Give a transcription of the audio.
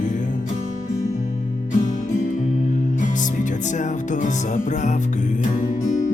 Світяться автозаправки.